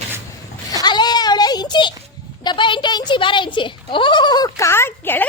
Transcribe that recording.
ಅಲೇ ಅವಳೆ ಇಂಚಿ ಡಬ್ಬ 8 ಇಂಚಿ ಬಾರ ಇಂಚಿ. ಓ ಕಾ ಕೆಳಗಡೆ.